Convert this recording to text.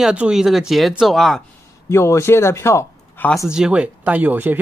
要注意这个节奏啊，有些的票还是机会，但有些票。